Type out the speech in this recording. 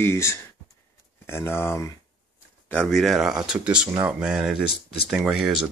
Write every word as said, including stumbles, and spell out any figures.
And um, that'll be that. I, I took this one out, man. It is, this thing right here is a